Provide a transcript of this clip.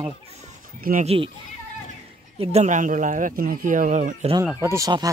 किनकि एकदम राम्रो लाग्यो, किनकि अब हेर्नु न कति सफा।